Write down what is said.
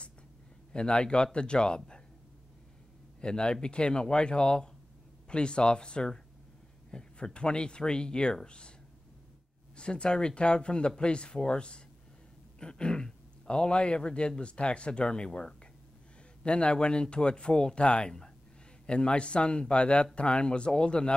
And I got the job. And I became a Whitehall police officer for 23 years. Since I retired from the police force, all I ever did was taxidermy work. Then I went into it full time. And my son by that time was old enough.